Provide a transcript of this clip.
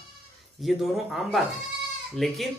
ये दोनों आम बात है, लेकिन।